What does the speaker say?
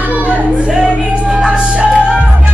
What it takes, I show.